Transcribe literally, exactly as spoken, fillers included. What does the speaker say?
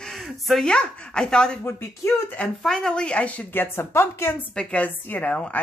So yeah, I thought it would be cute. And finally, I should get some pumpkins because, you know, I